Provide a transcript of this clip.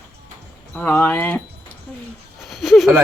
อร่อย